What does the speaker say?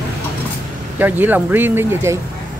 Cho dĩa lòng riêng đi vậy chị.